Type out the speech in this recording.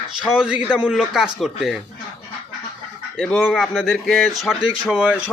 সহযোগিতামূলক কাজ করতে এবং আপনাদেরকে সঠিক সময়।